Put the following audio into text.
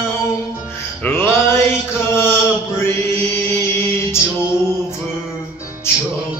Like a bridge over troubled.